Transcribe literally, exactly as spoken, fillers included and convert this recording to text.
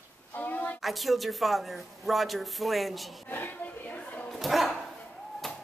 I killed your father, Roger Phalange. Ah!